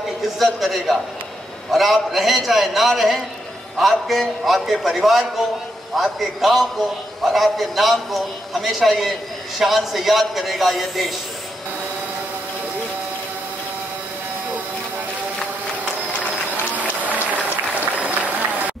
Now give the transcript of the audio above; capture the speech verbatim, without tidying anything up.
इज्जत करेगा। और आप रहें चाहे ना रहें, आपके आपके परिवार को, आपके गांव को और आपके नाम को हमेशा ये शान से याद करेगा ये देश।